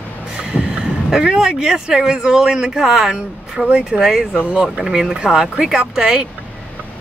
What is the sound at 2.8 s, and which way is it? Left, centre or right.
A woman's voice, centre.